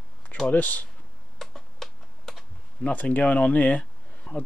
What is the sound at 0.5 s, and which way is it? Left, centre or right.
Speech, left.